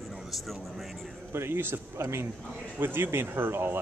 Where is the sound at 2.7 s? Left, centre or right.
Right.